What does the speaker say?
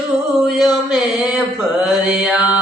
અમે ફરિયાદ.